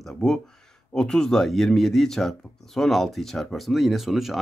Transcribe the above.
Da bu. 30 ile 27'yi çarpıp sonra 6'yı çarparsam da yine sonuç.